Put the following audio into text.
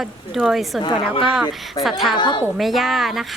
โดยส่วนตัวแล้วก็ศรัทธาพ่อปู่แม่ย่านะคะ